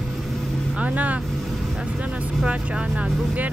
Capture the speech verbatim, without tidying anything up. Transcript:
Anna, that's gonna scratch Anna. Go get